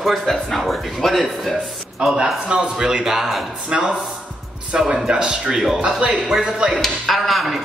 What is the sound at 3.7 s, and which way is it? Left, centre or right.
A man's voice, right.